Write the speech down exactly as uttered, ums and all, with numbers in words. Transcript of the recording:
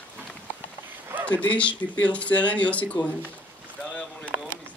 קדיש מפי רב סרן יוסי כהן.